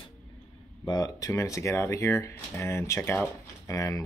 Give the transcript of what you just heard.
About 2 minutes to get out of here and check out, and then